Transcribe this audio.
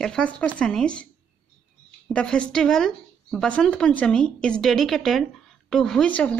Your first question is, the festival Basant Panchami is dedicated to which of